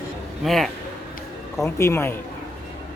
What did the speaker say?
แม่ ของปีใหม่